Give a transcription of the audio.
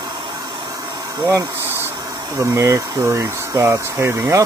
Once the mercury starts heating up,